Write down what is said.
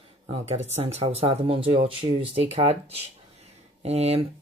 I'll get it sent out either Monday or Tuesday, Cadge.